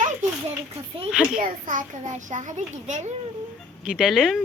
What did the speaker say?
Gidelim kafeye gidiyoruz arkadaşlar. Hadi gidelim. Gidelim.